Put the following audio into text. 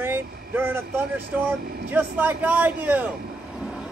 Rain during a thunderstorm, just like I do.